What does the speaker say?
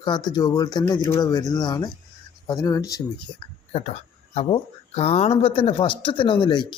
ജോബുകൾ തന്നെ ഇതിലൂടെ വരുന്നതാണ്. അപ്പോൾ അതിനു വേണ്ടി ശ്രമിക്കുക കേട്ടോ. അപ്പോൾ കാണുമ്പോൾ തന്നെ ഫസ്റ്റ് തന്നെ ഒന്ന് ലൈക്ക്.